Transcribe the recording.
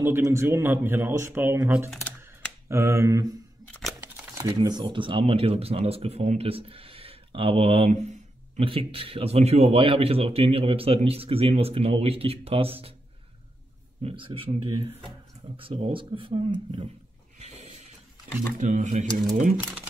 Andere Dimensionen hat und hier eine Aussparung hat. Deswegen ist auch das Armband hier so ein bisschen anders geformt ist. Aber man kriegt, also von Huawei habe ich jetzt auf denen ihrer Website nichts gesehen, was genau richtig passt. Ist hier schon die Achse rausgefallen? Ja. Die liegt dann wahrscheinlich irgendwo rum.